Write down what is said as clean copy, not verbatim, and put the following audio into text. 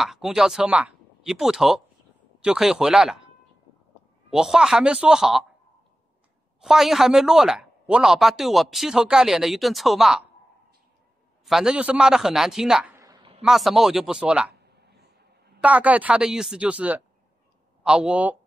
公交车嘛，一步头就可以回来了。我话还没说好，话音还没落来，我老爸对我劈头盖脸的一顿臭骂，反正就是骂得很难听的，骂什么我就不说了。大概他的意思就是，啊，我。